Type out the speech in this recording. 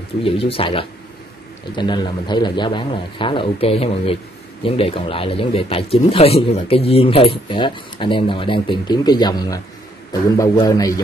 Chú giữ chú xài rồi. Cho nên là mình thấy là giá bán là khá là ok ha mọi người. Vấn đề còn lại là vấn đề tài chính thôi và cái duyên thôi. Đó. Anh em nào mà đang tìm kiếm cái dòng Twin Power này.